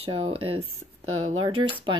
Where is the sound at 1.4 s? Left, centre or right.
Centre.